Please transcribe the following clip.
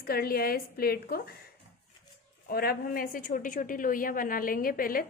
कर लिया है इस प्लेट को और अब हम ऐसे छोटी छोटी लोइयां बना लेंगे पहले।